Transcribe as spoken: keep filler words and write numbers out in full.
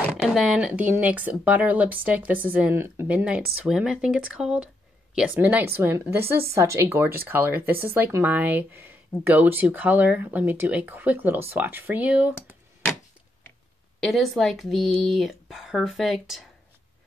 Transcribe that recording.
And then the N Y X Butter Lipstick. This is in Midnight Swim, I think it's called. Yes, Midnight Swim. This is such a gorgeous color. This is like my go-to color. Let me do a quick little swatch for you. It is like the perfect